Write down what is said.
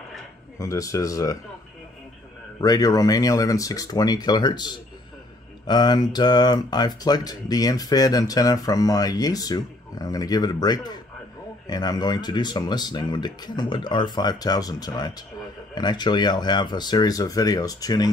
This is Radio Romania 11620 kilohertz. And I've plugged the end-fed antenna from my Yaesu. I'm going to give it a break, and I'm going to do some listening with the Kenwood R5000 tonight. And actually, I'll have a series of videos tuning